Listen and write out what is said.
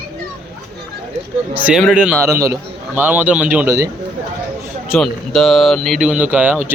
Same rate అన్న 600. Mall మాత్రం మంచిగా ఉంటుంది. చూడండి ఎంత నీట్గా ఉందో కాయ.